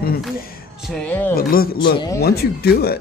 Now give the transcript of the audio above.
But look, once you do it,